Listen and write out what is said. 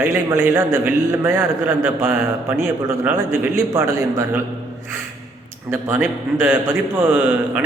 கைலை மலையில் அந்த வெள்ளைமையாக இருக்கிற அந்த பனியை போடுறதுனால இது வெள்ளிப்பாடல் என்பார்கள். இந்த பதிப்பு.